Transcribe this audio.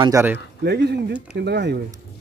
Lancar ya. Lah iki sing ndi? Sing tengah iki.